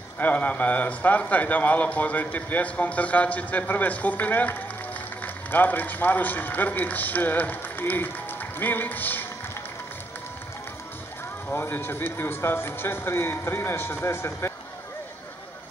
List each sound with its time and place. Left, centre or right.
0.2 s speech: centre
11.5 s speech: left